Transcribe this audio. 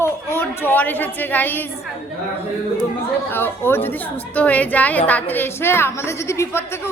ওর জ্বর এসেছে গাইজ। ও যদি সুস্থ হয়ে যায় তাড়াতাড়ি এসে আমাদের যদি বিপদ থেকে।